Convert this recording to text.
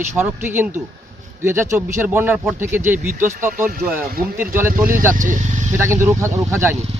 এই সড়কটি কিন্তু 2024-এর বন্যার পর থেকে যে বিধ্বস্ত গোমতীর জলে তলিয়ে যাচ্ছে, সেটা কিন্তু রোখা যায়নি।